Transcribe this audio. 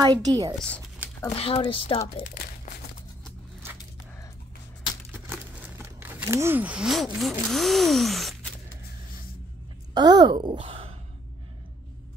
Ideas of how to stop it. Oh.